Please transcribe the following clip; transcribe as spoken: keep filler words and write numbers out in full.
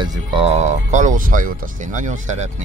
A kalózhajót, azt én nagyon szeretném.